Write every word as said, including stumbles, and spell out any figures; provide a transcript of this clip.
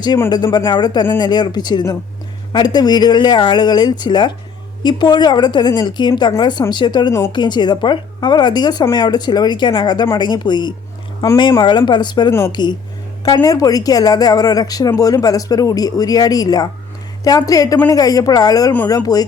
പരിചയമുണ്ടെന്നും പറഞ്ഞ് അവിടെ തന്നെ നിലയുറപ്പിച്ചിരുന്നു. അടുത്ത വീടുകളിലെ ആളുകളിൽ ചിലർ ഇപ്പോഴും അവിടെ തന്നെ നിൽക്കുകയും തങ്ങളെ സംശയത്തോടെ നോക്കുകയും ചെയ്തപ്പോൾ അവർ അധിക സമയം അവിടെ ചിലവഴിക്കാനാകാതെ മടങ്ങിപ്പോയി. അമ്മയും മകളും പരസ്പരം നോക്കി. കണ്ണീർ പൊഴിക്കുകയല്ലാതെ അവർ ഒരക്ഷരം പോലും പരസ്പരം ഉടി ഉരിയാടിയില്ല. രാത്രി എട്ട് മണി കഴിഞ്ഞപ്പോൾ ആളുകൾ മുഴുവൻ പോയി.